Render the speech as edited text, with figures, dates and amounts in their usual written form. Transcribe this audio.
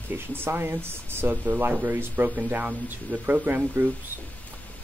Education Science. So the library is broken down into the program groups.